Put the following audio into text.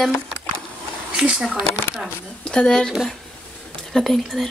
Śliczne konie, naprawdę. Ta derka. Taka piękna derka.